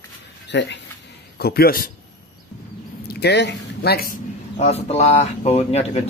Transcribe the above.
Sik, gobios. Oke, next. Setelah bautnya.